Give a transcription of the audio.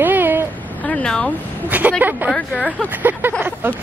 I don't know. It's like a burger.